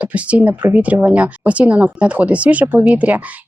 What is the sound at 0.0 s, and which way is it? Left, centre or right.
Speech, centre.